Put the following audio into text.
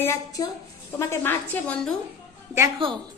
যাচ্ছ, তোমাকে মারছে বন্ধু, দেখো।